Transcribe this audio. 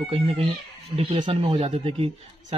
तो कहीं ना कहीं डिप्रेशन में हो जाते थे कि।